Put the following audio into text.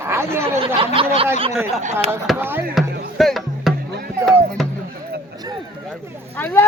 அது 50 ரூபா காசு. அட பாவி.